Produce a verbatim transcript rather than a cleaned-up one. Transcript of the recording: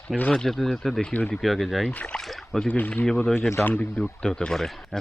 এভাবে যেতে যেতে দেখি ওইদিকে আগে যাই, ওদিকে গিয়ে বোধহয় যে ডান দিক দিয়ে উঠতে হতে পারে।